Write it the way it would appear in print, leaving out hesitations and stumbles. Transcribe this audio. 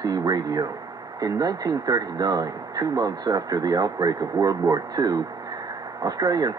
Radio. In 1939, 2 months after the outbreak of World War II, Australian